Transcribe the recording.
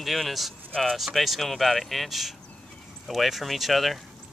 I'm doing is spacing them about an inch away from each other.